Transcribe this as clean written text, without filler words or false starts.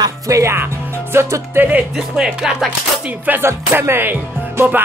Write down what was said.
Freya. Zòt tout té lé 10 pwen, klatak sòti, fè zòt fèmen. Mwen pa.